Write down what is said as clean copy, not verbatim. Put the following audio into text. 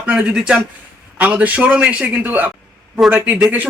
আপনারা যদি চান আমাদের শোরুমে এসে কিন্তু প্রোডাক্টটি দেখে।